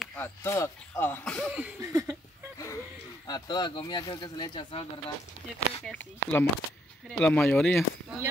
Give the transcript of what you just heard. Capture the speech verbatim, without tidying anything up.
A toda, a, a toda comida creo que se le echa sal, ¿verdad? Yo creo que sí. La, ma la mayoría.